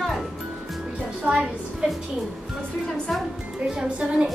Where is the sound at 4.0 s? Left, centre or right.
Right.